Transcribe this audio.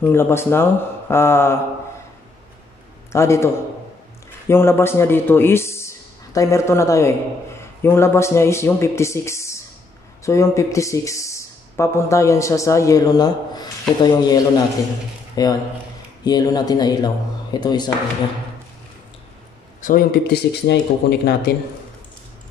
Yung labas ng dito. Yung labas niya dito is timer 2 na tayo eh. Yung labas niya is yung 56. So yung 56, papunta yan siya sa yellow na. Ito yung yellow natin. Ayan. Yellow natin na ilaw. Ito isa niya. So yung 56 niya, ikukunik natin.